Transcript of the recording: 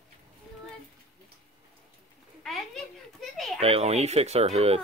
Caitlin, when you fix her hood.